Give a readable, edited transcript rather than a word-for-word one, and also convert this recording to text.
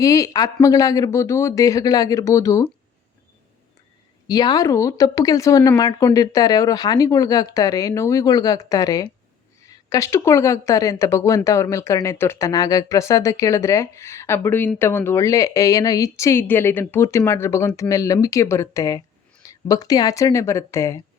ಈ ಆತ್ಮಗಳಾಗಿರ್ಬೋದು, ದೇಹಗಳಾಗಿರ್ಬೋದು, ಯಾರು ತಪ್ಪು ಕೆಲಸವನ್ನು ಮಾಡ್ಕೊಂಡಿರ್ತಾರೆ ಅವರು ಹಾನಿಗೊಳಗಾಗ್ತಾರೆ, ನೋವಿಗೊಳಗಾಗ್ತಾರೆ, ಕಷ್ಟಕ್ಕೊಳಗಾಗ್ತಾರೆ ಅಂತ ಭಗವಂತ ಅವ್ರ ಮೇಲೆ ಕರುಣೆ ತೋರ್ತಾನೆ. ಹಾಗಾಗಿ ಪ್ರಸಾದ ಕೇಳಿದ್ರೆ ಬಿಡು, ಇಂಥ ಒಂದು ಒಳ್ಳೆ ಏನೋ ಇಚ್ಛೆ ಇದೆಯಲ್ಲ, ಇದನ್ನು ಪೂರ್ತಿ ಮಾಡಿದ್ರೆ ಭಗವಂತನ ಮೇಲೆ ನಂಬಿಕೆ ಬರುತ್ತೆ, ಭಕ್ತಿ ಆಚರಣೆ ಬರುತ್ತೆ.